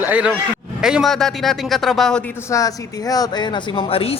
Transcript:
Ayun, oh. Ayun yung mga dati nating katrabaho dito sa City Health. Ayun na si Ma'am Aris.